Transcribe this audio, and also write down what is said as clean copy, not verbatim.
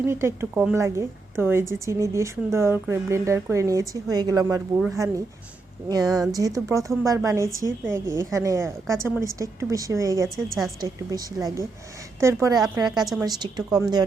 চিনিটা একটু কম লাগে। তো এই যে চিনি দিয়ে সুন্দর করে ব্লেন্ডার করে নিয়েছি, হয়ে গেল আমার বুরহানি। যেহেতু প্রথমবার বানিয়েছি, এখানে কাঁচামরিচটা একটু বেশি হয়ে গেছে, ঝাঁজটা একটু বেশি লাগে। তো এরপরে আপনারা কাঁচামরিচটা একটু কম দেওয়ার।